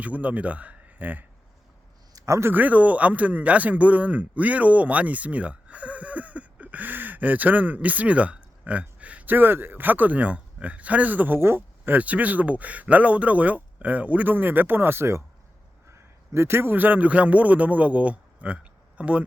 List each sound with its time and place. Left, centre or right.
0.0 s speech: right
2.2 s speech: right
2.5 s speech: right
11.3 s speech: right
11.9 s a man's voice: right